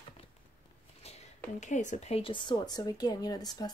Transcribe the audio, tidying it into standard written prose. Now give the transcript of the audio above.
Okay, so Page of Swords. So again, you know, this person